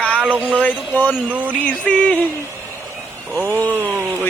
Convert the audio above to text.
าลงเลยทุกคนดูนี่สิ โอ้ย